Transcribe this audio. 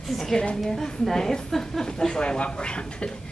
This is a good idea. That's nice. That's the way I walk around.